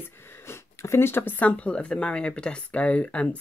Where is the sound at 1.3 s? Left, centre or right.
Left.